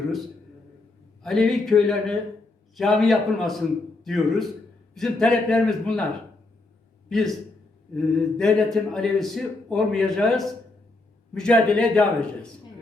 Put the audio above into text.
Alevi köylerine cami yapılmasın diyoruz. Bizim taleplerimiz bunlar. Biz devletin Alevisi olmayacağız. Mücadeleye devam edeceğiz.